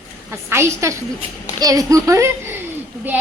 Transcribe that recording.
আর সাইজটা শুধু।